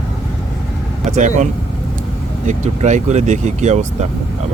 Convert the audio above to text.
আচ্ছা, এখন একটু ট্রাই করে দেখি কি অবস্থা। আবার।